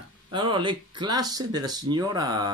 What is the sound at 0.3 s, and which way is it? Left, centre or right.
Speech, centre.